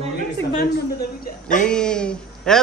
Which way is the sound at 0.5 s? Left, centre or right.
Left.